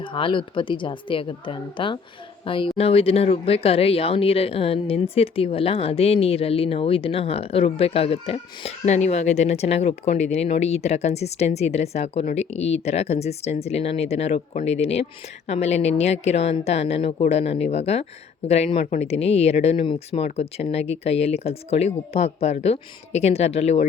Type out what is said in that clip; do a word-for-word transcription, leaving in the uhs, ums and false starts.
ಹಾಲು ಉತ್ಪತ್ತಿ ಜಾಸ್ತಿ ಆಗುತ್ತೆ ಅಂತ. ನಾವು ಇದನ್ನು ರುಬ್ಬೇಕಾದ್ರೆ ಯಾವ ನೀರು ನೆನೆಸಿರ್ತೀವಲ್ಲ ಅದೇ ನೀರಲ್ಲಿ ನಾವು ಇದನ್ನು ರುಬ್ಬಬೇಕಾಗುತ್ತೆ. ನಾನಿವಾಗ ಇದನ್ನು ಚೆನ್ನಾಗಿ ರುಬ್ಕೊಂಡಿದ್ದೀನಿ ನೋಡಿ. ಈ ಥರ ಕನ್ಸಿಸ್ಟೆನ್ಸಿ ಇದ್ದರೆ ಸಾಕು ನೋಡಿ. ಈ ಥರ ಕನ್ಸಿಸ್ಟೆನ್ಸಿಲಿ ನಾನು ಇದನ್ನು ರುಬ್ಕೊಂಡಿದ್ದೀನಿ. ಆಮೇಲೆ ನೆನೆ ಹಾಕಿರೋ ಅಂಥ ಅನ್ನನೂ ಕೂಡ ನಾನು ಇವಾಗ ಗ್ರೈಂಡ್ ಮಾಡ್ಕೊಂಡಿದ್ದೀನಿ. ಈ ಎರಡನ್ನೂ ಮಿಕ್ಸ್ ಮಾಡ್ಕೊಂಡು ಚೆನ್ನಾಗಿ ಕೈಯಲ್ಲಿ ಕಲಿಸ್ಕೊಳ್ಳಿ. ಉಪ್ಪು ಹಾಕಬಾರ್ದು, ಏಕೆಂದರೆ ಅದರಲ್ಲಿ ಒಳ್ಳೆ.